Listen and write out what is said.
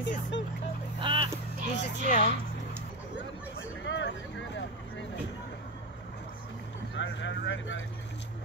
He's just, you know. Ready, ready, ready, buddy.